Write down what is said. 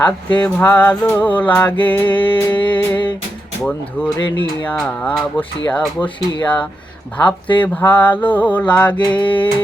থাকতে ভালো লাগে। বন্ধুরে নিয়া বসিয়া বসিয়া ভাবতে ভালো লাগে।